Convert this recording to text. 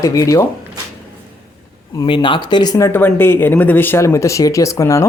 Video నాకు తెలిసినటువంటి 8 విషయాలు మీతో షేర్ చేసుకున్నాను.